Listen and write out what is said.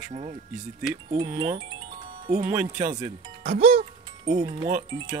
Franchement, ils étaient au moins une quinzaine. Ah bon? Au moins une quinzaine.